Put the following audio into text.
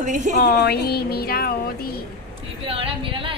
Ay, mira, Odi. Sí, pero ahora mira la.